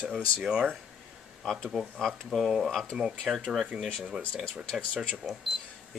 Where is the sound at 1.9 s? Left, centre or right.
Centre.